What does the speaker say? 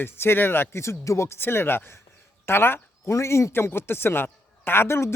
ছেলেরা, কিছু যুবক ছেলেরা, তারা কোনো ইনকাম করতেছে না, তাদের।